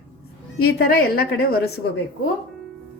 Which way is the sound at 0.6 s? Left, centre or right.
Left.